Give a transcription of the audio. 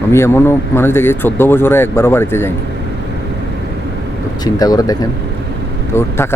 আমি এমনও মানুষ দেখি 14 বছরে একবারও বাড়িতে যাইনি। তো চিন্তা করে দেখেন, তো টাকা।